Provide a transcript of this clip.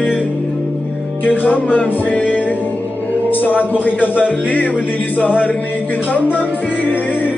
كي نخمم فيك ساعات مخي كثر لي والليل سهرني كي نخمم فيك.